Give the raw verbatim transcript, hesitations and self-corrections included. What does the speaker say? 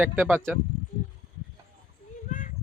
দেখতে পাচ্ছেন।